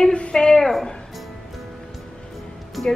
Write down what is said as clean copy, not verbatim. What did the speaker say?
Feo. Yo